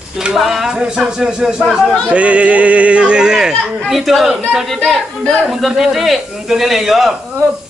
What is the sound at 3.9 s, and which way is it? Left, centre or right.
Speech, centre.